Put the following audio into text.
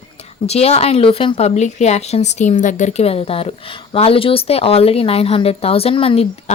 Jia and Lufeng public reactions team దగ్గరికి వెళ్తారు. వాళ్ళు చూస్తే ఆల్రెడీ 900,000 మంది.